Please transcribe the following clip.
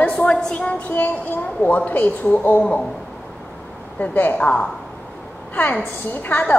说今天英国退出欧盟，对不对啊？和其他的。